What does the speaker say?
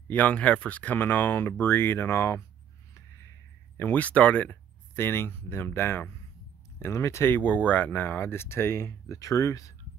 Young heifers coming on to breed and all. And we started thinning them down. And let me tell you where we're at now. I just tell you the truth.